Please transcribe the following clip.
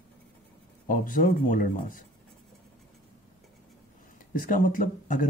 Observed molar mass. इसका मतलब अगर